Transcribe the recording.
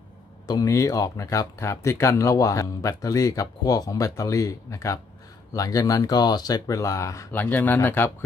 ตรงนี้ออกนะครับแถบที่กั้นระหว่างแบตเตอรี่กับขั้วของแบตเตอรี่นะครับ หลังจากนั้นก็เซตเวลาหลังจากนั้นนะครับ